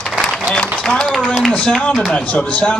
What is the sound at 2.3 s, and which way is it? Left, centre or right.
Speech, left.